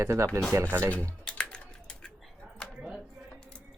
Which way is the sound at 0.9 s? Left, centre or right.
Left.